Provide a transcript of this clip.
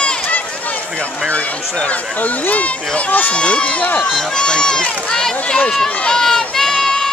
I got married on Saturday. Oh, you did? Yeah. Awesome, dude. Congrats. Yeah, thank you. Congratulations.